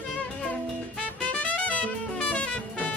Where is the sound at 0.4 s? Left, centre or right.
Left.